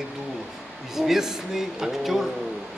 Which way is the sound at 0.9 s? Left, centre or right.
Centre.